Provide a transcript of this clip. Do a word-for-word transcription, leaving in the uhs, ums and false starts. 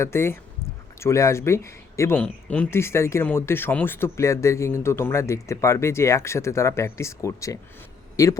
চলে আসবে এবং উনত্রিশ তারিখের মধ্যে সমস্ত প্লেয়ারদেরকে কিন্তু তোমরা দেখতে পারবে যে একসাথে তারা প্র্যাকটিস করছে। এরপর।